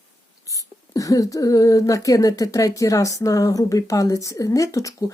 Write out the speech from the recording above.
Накинете третій раз на грубий палець ниточку.